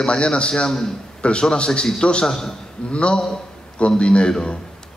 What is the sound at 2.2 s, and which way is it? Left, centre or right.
Speech, centre.